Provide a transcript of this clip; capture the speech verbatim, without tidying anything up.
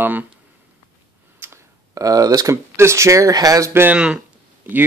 Um, uh, this this chair has been used.